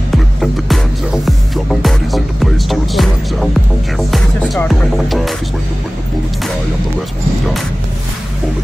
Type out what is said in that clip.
Clip, get the guns out. Dropping bodies in the place till the sun's out. Can't fuck इसे start करते हैं। Try, 'cause when the bullets fly, I'm the last one to die. Bullet.